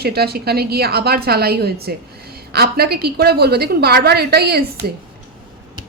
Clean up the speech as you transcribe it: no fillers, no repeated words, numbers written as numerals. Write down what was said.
সেটা সেখানে গিয়ে আবার ঝালাই হয়েছে। আপনাকে কি করে বলবো, দেখুন বারবার এটাই এসছে।